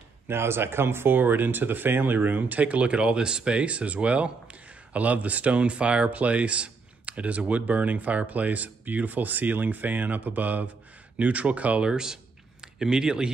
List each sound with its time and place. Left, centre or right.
0.3 s speech: right
11.9 s speech: centre